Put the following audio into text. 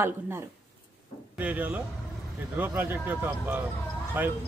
పాల్గొన్నారు. ఏరియాలో ఈ ధ్రువ ప్రాజెక్ట్ యొక్క.